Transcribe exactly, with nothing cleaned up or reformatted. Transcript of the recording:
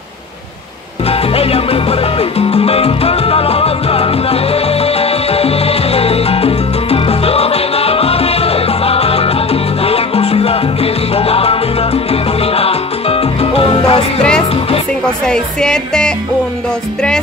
Ella me prende, me encanta la bailarina. Yo me enamoré de esa bailarina. Ella cocina, como camina, uno, dos, tres, cinco, seis, siete, uno, dos, tres.